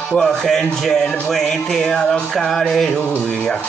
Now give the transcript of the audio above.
واخا نجي بغيتي هاليلويا.